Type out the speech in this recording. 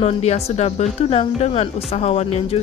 Dia sudah bertunang dengan usahawan yang juga.